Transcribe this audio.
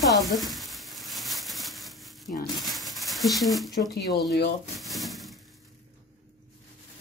Aldık. Yani kışın çok iyi oluyor.